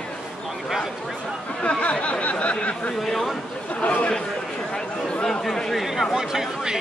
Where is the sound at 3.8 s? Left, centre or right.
Left.